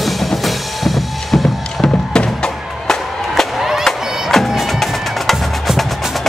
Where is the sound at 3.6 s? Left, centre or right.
Centre.